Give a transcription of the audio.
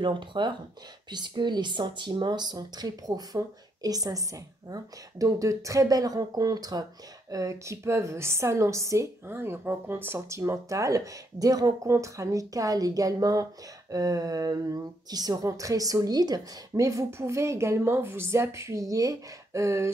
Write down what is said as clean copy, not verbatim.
L'empereur, puisque les sentiments sont très profonds et sincères. Hein. Donc de très belles rencontres qui peuvent s'annoncer, hein, une rencontre sentimentale, des rencontres amicales également qui seront très solides, mais vous pouvez également vous appuyer